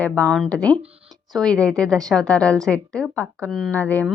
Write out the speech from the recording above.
బాగుంటుంది. సో ఇదైతే దశావతారాల సెట్, పక్కనున్నదేమో.